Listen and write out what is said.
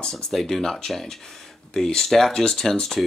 They do not change. The staff just tends to